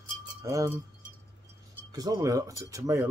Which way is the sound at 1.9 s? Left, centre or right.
Centre.